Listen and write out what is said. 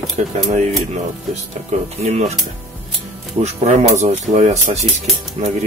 Как оно и видно, вот, то есть такое вот немножко будешь промазывать, ловя сосиски на гриле.